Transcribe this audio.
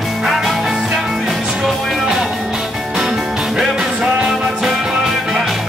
I know something's going on. Every time I turn my back.